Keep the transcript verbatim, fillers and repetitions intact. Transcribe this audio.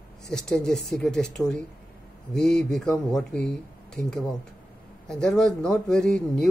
Strangest secret story, we become what we think about. And that was not very new.